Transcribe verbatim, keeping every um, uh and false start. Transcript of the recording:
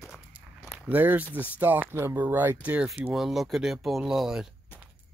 There's the stock number right there if you want to look it up online.